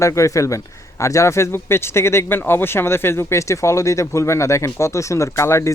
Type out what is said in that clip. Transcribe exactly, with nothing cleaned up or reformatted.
করে ফেলবেন। আর যারা ফেসবুক পেজ থেকে দেখবেন, অবশ্যই আমাদের ফেসবুক পেজটি ফলো দিতে ভুলবেন না। দেখেন কত সুন্দর কালার।